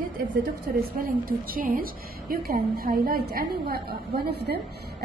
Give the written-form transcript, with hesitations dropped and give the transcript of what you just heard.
If the doctor is willing to change, you can highlight any one of them.